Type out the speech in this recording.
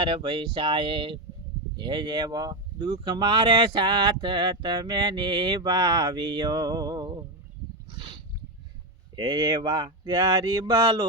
પૈસાએ એ એવો દુઃખ મારે સાથ તમે નિભાવ્યો. એવા ગરીબ.